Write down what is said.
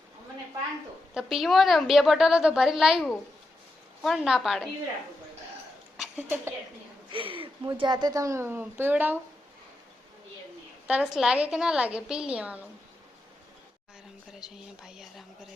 મને પાન તો. તો પીવો ને, બે બોટલો તો ભરીને લાવ્યું, કોણ ના પાડે? હું જાતે તમને પીવડાવું. તરસ લાગે કે ના લાગે, પી લેવાનું. આરામ કરે છે અહીંયા ભાઈ, આરામ કરે.